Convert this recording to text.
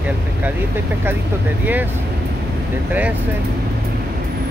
El pescadito, hay pescaditos de 10, de 13.